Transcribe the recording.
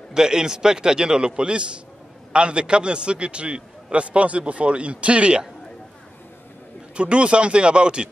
The Inspector General of Police and the Cabinet Secretary responsible for Interior to do something about it.